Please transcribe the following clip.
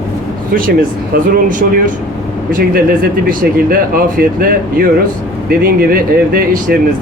Sushi'miz hazır olmuş oluyor. Bu şekilde lezzetli bir şekilde afiyetle yiyoruz. Dediğim gibi evde, iş yerinizde.